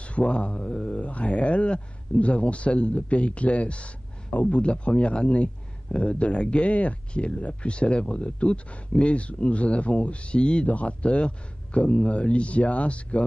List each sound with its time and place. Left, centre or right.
0.0 s a man's voice: left